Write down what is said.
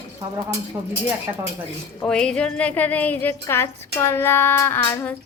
সব রকম সবজি দিয়ে একটা তরকারি। ও, এই জন্য এখানে এই যে কাঁচকলা আর।